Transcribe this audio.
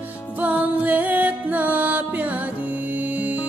Vangliatna pia ding.